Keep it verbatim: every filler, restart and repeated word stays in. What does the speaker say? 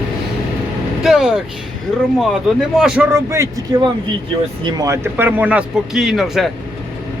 Так, громадо, нема що робити, тільки вам відео знімати. Тепер можна спокійно вже.